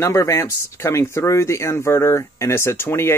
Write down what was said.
Number of amps coming through the inverter, and it's at 28